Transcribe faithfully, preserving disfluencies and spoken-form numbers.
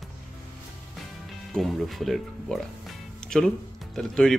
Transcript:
কুমড়ো ফুলের বড়া। চলুন তাহলে তৈরি।